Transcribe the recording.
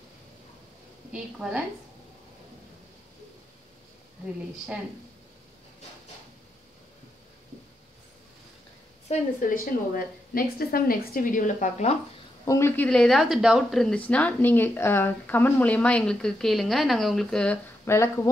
Equivalence relation. So இந்த solution over. Next sum next வீடியோவில் பார்க்கலாம். உங்களுக்கு இதில் ஏதாவது டவுட் இருந்துச்சுன்னா நீங்கள் கமெண்ட் மூலயமா எங்களுக்கு கேளுங்க, நாங்கள் உங்களுக்கு விளக்குவோம்.